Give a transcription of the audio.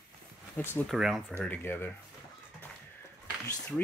Let's look around for her together. There's three.